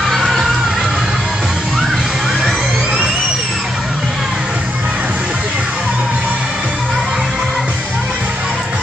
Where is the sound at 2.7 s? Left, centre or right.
Centre.